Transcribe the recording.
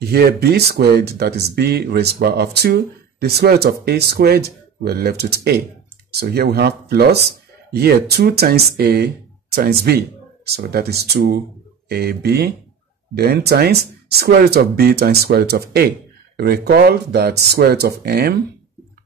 Here b squared, that is b raised to the power of 2, the square root of a squared, we're left with a. So here we have plus, here 2 times a times b, so that is 2ab, then times square root of b times square root of a. Recall that square root of m